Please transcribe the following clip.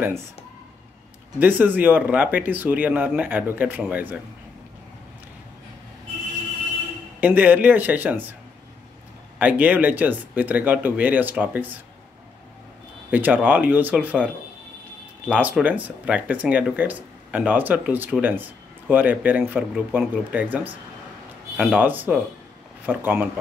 Friends, this is your Rapeti Suryanarayana advocate from Vizag. In the earlier sessions, I gave lectures with regard to various topics which are all useful for law students, practicing advocates, and also to students who are appearing for Group 1, Group 2 exams, and also for common public.